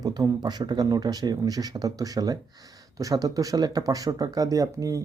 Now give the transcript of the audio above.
প্রথম 500 টাকার নোট আসে 1977 সালে। তো 77 সালে একটা 500 টাকা দিয়ে আপনি